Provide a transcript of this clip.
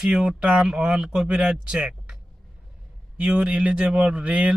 You turn on copyright check, your eligible reel.